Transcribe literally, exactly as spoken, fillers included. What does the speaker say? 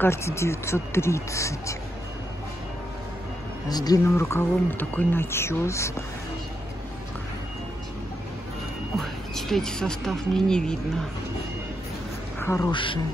Карте девятьсот тридцать. С длинным рукавом такой начес. Ой, читайте состав, мне не видно. Хороший.